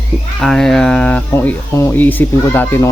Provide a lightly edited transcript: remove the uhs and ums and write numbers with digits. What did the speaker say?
Kung iisipin ko dati nung